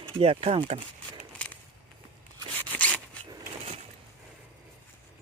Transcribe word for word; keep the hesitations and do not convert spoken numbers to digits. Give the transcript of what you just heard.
แยกทางกัน